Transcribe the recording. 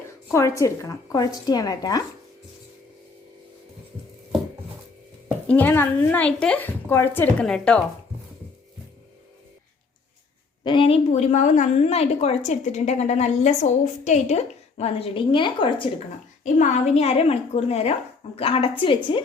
കുഴച്ചെടുക്കണം. കുഴച്ചിട്ട് ഞാൻ വരാം. ഇങ്ങനെ നന്നായിട്ട് കുഴച്ചെടുക്കണം കേട്ടോ. ഇപ്പം ഞാൻ ഈ പൂരിമാവ് നന്നായിട്ട് കുഴച്ചെടുത്തിട്ടുണ്ട്. കണ്ട, നല്ല സോഫ്റ്റായിട്ട് വന്നിട്ടുണ്ട്. ഇങ്ങനെ കുഴച്ചെടുക്കണം. ഈ മാവിനെ അരമണിക്കൂർ നേരം നമുക്ക് അടച്ചു വെച്ച്